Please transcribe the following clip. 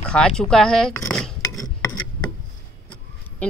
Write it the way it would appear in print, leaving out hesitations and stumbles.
खा चुका है।